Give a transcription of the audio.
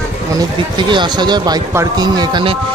অনেক দিক থেকেই আসা যায়। বাইক পার্কিং এখানে।